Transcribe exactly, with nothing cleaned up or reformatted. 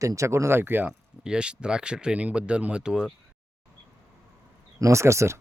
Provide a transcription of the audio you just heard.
त्यांच्याकडूनच ऐकूया यश द्राक्ष ट्रेनिंगबद्दल महत्त्व. नमस्कार सर.